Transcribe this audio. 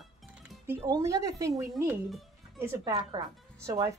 The only other thing we need is a background. So I've